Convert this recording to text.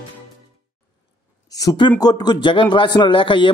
సుప్రీంకోర్టుకు జగన్ రాసిన లేఖ.